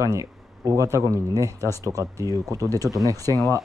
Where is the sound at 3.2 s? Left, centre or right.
Left.